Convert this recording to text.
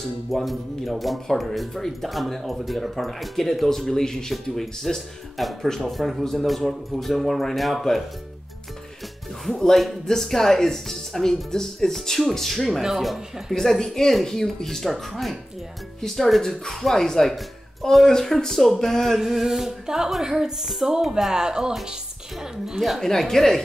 One partner is very dominant over the other partner. I get it; those relationships do exist. I have a personal friend who's in one right now, but like this guy is just, I mean, this is too extreme, I feel. Because at the end, he started crying. He started to cry. He's like, "Oh, it hurts so bad." That would hurt so bad. Oh, I just can't imagine. Yeah, and I get it.